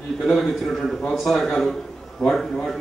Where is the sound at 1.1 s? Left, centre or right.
Centre.